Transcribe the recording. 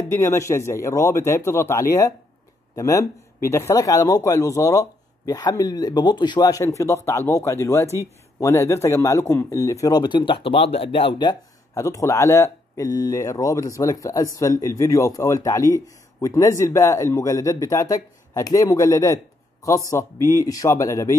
الدنيا ماشية إزاي. الروابط اهي بتضغط عليها، تمام، بيدخلك على موقع الوزارة، بيحمل ببطء شوية عشان في ضغط على الموقع دلوقتي، وأنا قدرت اجمع لكم في رابطين تحت بعض ده أو ده. هتدخل على الروابط اللي لك في أسفل الفيديو أو في أول تعليق، وتنزل بقى المجلدات بتاعتك. هتلاقي مجلدات خاصة بالشعبة الأدبية.